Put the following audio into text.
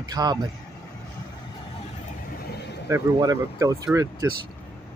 Common. If ever want to go through it, just